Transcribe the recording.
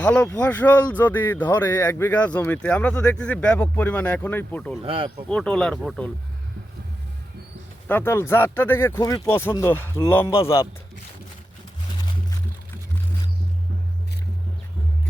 ভালো ফসল যদি ধরে এক বিঘা জমিতে, আমরা তো দেখতেছি ব্যাপক পরিমাণে এখনোই পটল, হ্যাঁ, পটল আর পটল। তাতাল জাতটা দেখে খুবই পছন্দ, লম্বা জাত।